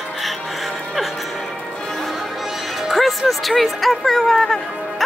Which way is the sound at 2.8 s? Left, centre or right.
Centre.